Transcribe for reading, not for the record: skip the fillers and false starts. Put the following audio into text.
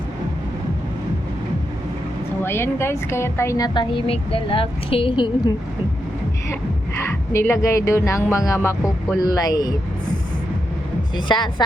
So, ayan guys, kaya tayo natahimik dahil aking nilagay doon ang mga makukulites. Si Sasa.